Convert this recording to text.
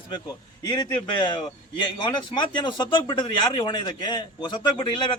ಬೇಕು. ಈ ರೀತಿ ಅಕಸ್ಮಾತ್ ಏನೋ ಸತ್ತೋಗ್ಬಿಟ್ಟಿದ್ರೆ ಯಾರು ಹೊಣೆ ಇದಕ್ಕೆ? ಸತ್ತೋಗ್ಬಿಟ್ರೆ ಇಲ್ಲ.